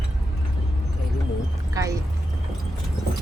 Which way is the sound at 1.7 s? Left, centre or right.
Centre.